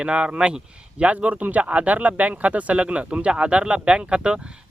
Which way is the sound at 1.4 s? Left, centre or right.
Right.